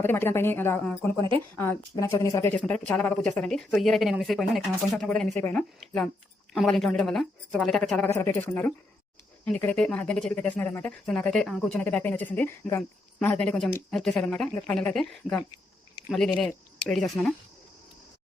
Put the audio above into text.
కాకపోతే మట్టి గణపతిని అలా కొనుక్కొని అయితే వినాయక చవితిని సెలబ్రేట్ చేసుకుంటారు. చాలా బాగా పూజ చేస్తారండి. సో ఇయర్ అయితే నేను మిస్ అయిపోయాను. పోయిన సంవత్సరం కూడా నేను మిస్ అయిపోయాను ఇలా అమ్మ వాళ్ళ ఇంట్లో ఉండడం వల్ల. సో వాళ్ళైతే అక్కడ చాలా బాగా సెలబ్రేట్ చేసుకున్నారు. అండ్ ఇక్కడైతే మా హస్బెండ్ చేతి పెట్టేస్తున్నాడు అనమాట. సో నాకైతే కూర్చొని అయితే బ్యాక్ పెయిన్ వచ్చేసింది. ఇంకా మా హస్బెండ్ కొంచెం హెల్ప్ చేశారనమాట. ఇంకా ఫైనల్గా అయితే ఇంకా మళ్ళీ నేనే రెడీ చేస్తున్నాను.